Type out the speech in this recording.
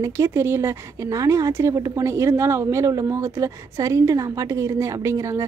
எனக்கே தெரியல, நானே ஆச்சரியப்பட்டு போனேன். இருந்தாலும் அவன் மேலே உள்ள மோகத்தில் சரின்ட்டு நான் பாட்டுக்கு இருந்தேன் அப்படிங்கிறாங்க.